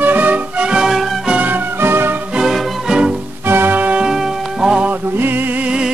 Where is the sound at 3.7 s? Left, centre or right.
Right.